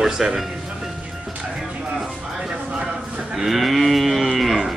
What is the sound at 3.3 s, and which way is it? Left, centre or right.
Speech, centre.